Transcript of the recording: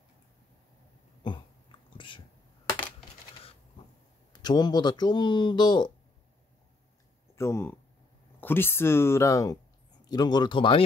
그렇지. 저번보다 좀 더 좀 구리스랑 이런 거를 더 많이.